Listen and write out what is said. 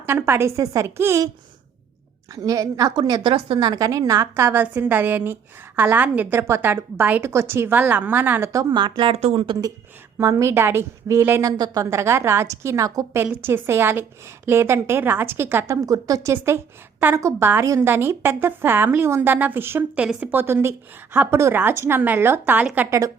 పక్కన పడేసేసరికి నాకు నిద్ర వస్తుంది అనగానే నాకు కావాల్సింది అదే అని అలా నిద్రపోతాడు. బయటకు వచ్చి వాళ్ళ అమ్మా నాన్నతో మాట్లాడుతూ ఉంటుంది. మమ్మీ డాడీ, వీలైనంత తొందరగా రాజ్కి నాకు పెళ్లి చేసేయాలి. లేదంటే రాజ్కి గతం గుర్తొచ్చేస్తే తనకు భార్య ఉందని, పెద్ద ఫ్యామిలీ ఉందన్న విషయం తెలిసిపోతుంది. అప్పుడు రాజు నా మెడలో తాళి కట్టడు.